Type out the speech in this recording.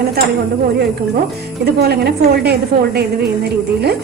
തവി കൊണ്ട് കോരി ഒഴിക്കുമ്പോൾ ഇതുപോലെ ഇങ്ങനെ ഫോൾഡ് ചെയ്ത് ഫോൾഡ് ചെയ്ത് വീഴുന്ന രീതിയിൽ.